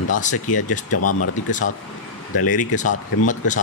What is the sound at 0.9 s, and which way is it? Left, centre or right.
Speech, left.